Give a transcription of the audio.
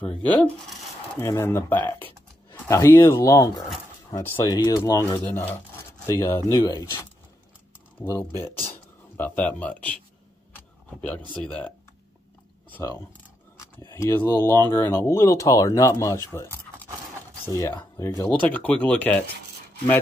Very good. And then the back. Now he is longer. I'd say he is longer than the NewAge. A little bit. About that much. Hope y'all can see that. So, yeah, he is a little longer and a little taller. Not much, but so yeah, there you go. We'll take a quick look at